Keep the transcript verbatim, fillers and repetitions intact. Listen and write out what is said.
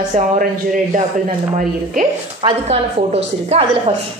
Orange, red ஆப்பிள்னு அந்த மாதிரி இருக்குது. அதுக்கான ஃபோட்டோஸ் இருக்குது. அதில் ஃபஸ்ட்.